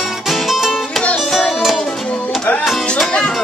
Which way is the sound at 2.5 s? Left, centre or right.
Left.